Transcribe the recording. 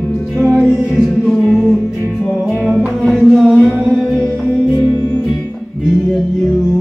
Sky is blue for my life. Me and you.